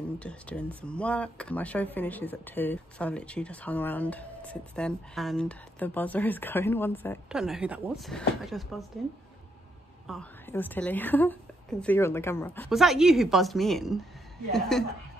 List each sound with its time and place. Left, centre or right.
0.2 s speech: centre
10.0 s speech: centre